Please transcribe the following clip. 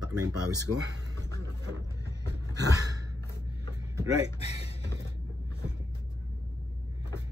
Na yung pawis ko. Right.